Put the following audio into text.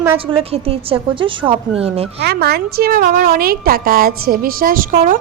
মাছগুলো খেতে ইচ্ছা করছে সব নিয়ে নে। হ্যাঁ মানছি আমার বাবার অনেক টাকা আছে, বিশ্বাস করো।